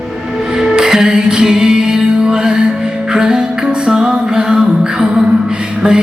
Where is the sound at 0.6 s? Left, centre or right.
Centre.